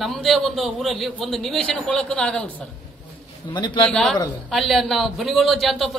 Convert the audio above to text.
ನಮ್ಮದೇ ಒಂದು ಊರಲ್ಲಿ ಒಂದು ನಿವೇಶನ ಕೊಡಕ್ಕೂ ಆಗಲ್ಲ ಸರ್. ಮನಿ ಪ್ಲಾಟ್ ಈಗ ಬರಲ್ಲ. ಅಲ್ಲಿ ನಾವು ಬನಿಗಳು ಜಾಂತಾಪುರ.